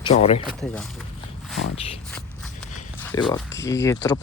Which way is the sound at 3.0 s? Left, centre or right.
Centre.